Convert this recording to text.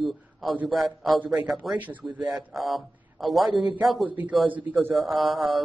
algebraic operations with that. Why do you need calculus? Because